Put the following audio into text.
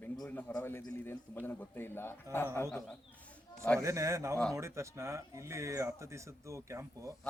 ಬೆಂಗಳೂರಿನ ಹೊರವಲಯದಲ್ಲಿ ಇದೆ ಅಂತ ತುಂಬಾ ಜನ ಗೊತ್ತೇ ಇಲ್ಲ. ಹೌದು. ಸೊ ಅದೇನೆ ನಾವು ನೋಡಿದ ತಕ್ಷಣ ಇಲ್ಲಿ 10 ದಿವಸದ್ದು ಕ್ಯಾಂಪು.